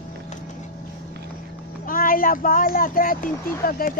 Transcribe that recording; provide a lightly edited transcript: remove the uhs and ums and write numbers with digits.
Ay, la pala, tres tinticos que te.